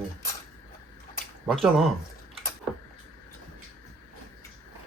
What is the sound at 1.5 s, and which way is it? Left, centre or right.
Speech, centre.